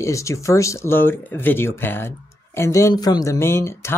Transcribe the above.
Is to first load VideoPad, and then from the main top